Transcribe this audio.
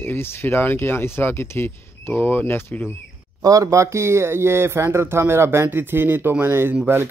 इस फिरान के यहाँ इस तरह की थी, तो नेक्स्ट वीडियो में। और बाकी ये फेंडर था मेरा, बैटरी थी नहीं तो मैंने इस मोबाइल।